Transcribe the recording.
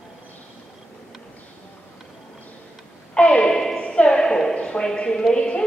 A, circle, 20 metres.